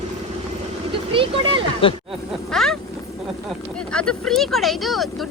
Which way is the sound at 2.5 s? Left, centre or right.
Centre.